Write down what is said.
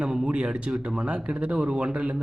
நம்ம மூடி அடிச்சு விட்டோம்னா கிட்டத்தட்ட ஒரு 1.5லேருந்து